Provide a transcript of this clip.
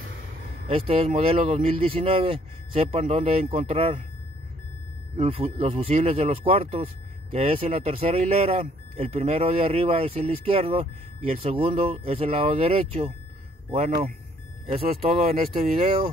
Este es modelo 2019. Sepan dónde encontrar los fusibles de los cuartos, que es en la tercera hilera. El primero de arriba es el izquierdo y el segundo es el lado derecho. Bueno, eso es todo en este video.